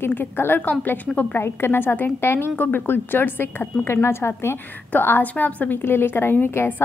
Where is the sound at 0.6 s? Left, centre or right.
Left.